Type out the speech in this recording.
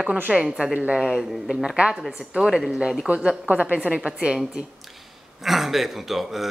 Conoscenza del mercato, del settore, di cosa pensano i pazienti? Beh, appunto,